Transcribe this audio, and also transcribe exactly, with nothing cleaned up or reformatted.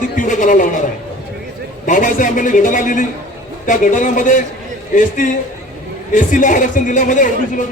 तीव्र करावं लागणार आहे. बाबासाहेब आंबेडकरांनी घटना लिहिली, त्या घटनामध्ये S T S सीला आरक्षण दिल्यामध्ये ओबीसीला.